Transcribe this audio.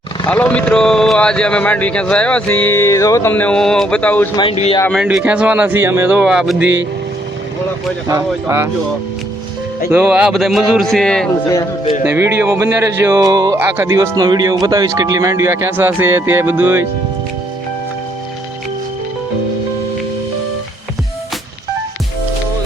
હાલો મિત્રો, આજે અમે માંડવી ખેંચવા આવ્યા છીએ. જો તમને હું બતાવું છું માંડવી, આ માંડવી ખેંચવાના છીએ અમે. જો આ બધી, હા. જો આ બધા મજૂર છે ને વિડીયોમાં બન્યા રહેજો. આખા દિવસનો વિડીયો બતાવીશ કેટલી માંડવી આ ખેંચા છે તે બધું.